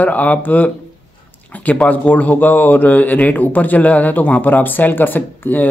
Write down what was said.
आप के पास गोल्ड होगा और रेट ऊपर चला जाता है तो वहाँ पर आप सेल कर